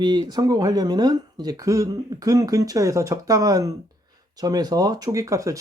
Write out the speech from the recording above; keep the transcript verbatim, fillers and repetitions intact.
성공하려면은 이제 근, 근 근처에서 적당한 점에서 초기값을.